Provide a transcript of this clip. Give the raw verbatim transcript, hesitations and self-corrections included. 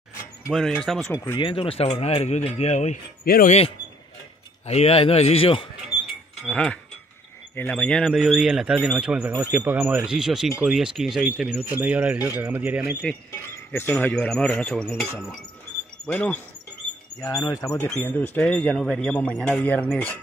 Bueno, ya estamos concluyendo nuestra jornada de ejercicio del día de hoy. ¿Bien o qué? Ahí va haciendo ejercicio. Ajá. En la mañana, mediodía, en la tarde, en la noche, cuando tengamos tiempo, hagamos ejercicio. cinco, diez, quince, veinte minutos, media hora de ejercicio que hagamos diariamente. Esto nos ayudará a mejorar nuestra condición de salud. Bueno, ya nos estamos despidiendo de ustedes. Ya nos veríamos mañana viernes.